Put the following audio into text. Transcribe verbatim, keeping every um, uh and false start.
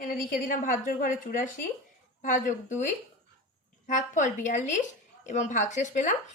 এখানে লিখে দিলাম ভাজ্যর ঘরে চুরাশি, ভাজক দুই, ভাগফল বিয়াল্লিশ এবং ভাগশেষ পেলাম।